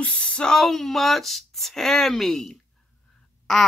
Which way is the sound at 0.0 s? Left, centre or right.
Left.